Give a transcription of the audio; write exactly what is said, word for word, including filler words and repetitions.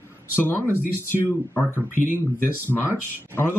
So long as these two are competing this much, are the